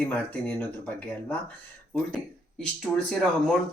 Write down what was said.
ಮಾಡ್ತೀನಿ ಅನ್ನೋದ್ರ ಬಗ್ಗೆ ಅಲ್ವಾ? ಇಷ್ಟು ಉಳಿಸಿರೋ ಅಮೌಂಟ್.